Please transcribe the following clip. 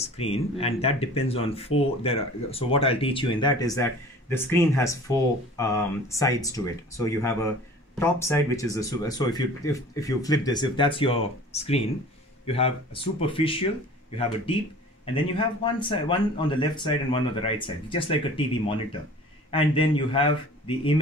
Screen, and that depends on four. So what I'll teach you in that is that the screen has four sides to it. So you have a top side, which is a super. So if you flip this, if that's your screen, you have a superficial, you have a deep, and then you have one side, one on the left side and one on the right side, just like a TV monitor. And then you have the image.